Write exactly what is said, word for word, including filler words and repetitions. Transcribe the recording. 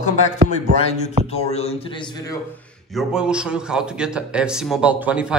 Welcome back to my brand new tutorial. In today's video, your boy will show you how to get the F C Mobile twenty-five.